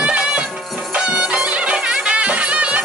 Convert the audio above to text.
(no speech)